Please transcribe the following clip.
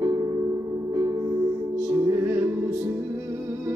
제 웃음.